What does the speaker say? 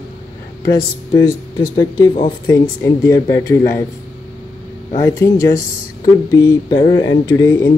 perspective of things in their battery life. I think just could be better, and today in